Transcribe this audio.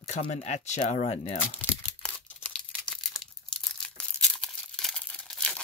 Coming at ya right now.